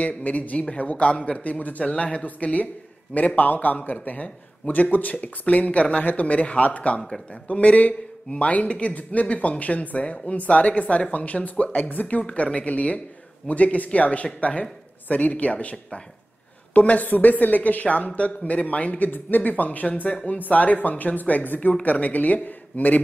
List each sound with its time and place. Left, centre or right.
0.2 s a man's voice: left
1.1 s a man's voice: left
1.4 s a man's voice: left
2.2 s a man's voice: left
16.7 s a man's voice: left
19.0 s a man's voice: left